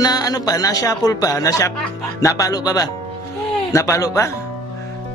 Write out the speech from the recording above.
Na ano pa, na-shuffle pa, napalo pa ba? Napalo pa?